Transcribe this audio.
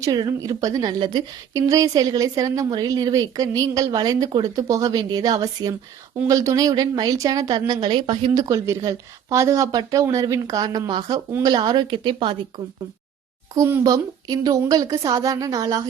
மகிழ்ச்சியுடனும் இருப்பது நல்லது. இன்றைய செயல்களை சிறந்த முறையில் நிர்வகிக்க நீங்கள் வளைந்து கொடுத்து போக வேண்டியது அவசியம். உங்கள் துணையுடன் மகிழ்ச்சியான தருணங்களை பகிர்ந்து கொள்வீர்கள். பாதுகாப்பற்ற உணர்வின் காரணமாக உங்கள் ஆரோக்கியத்தை பாதிக்கும். கும்பம், இன்று உங்களுக்கு சாதாரண நாளாக.